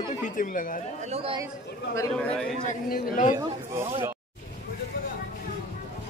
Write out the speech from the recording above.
Hello guys, welcome back to my new vlog.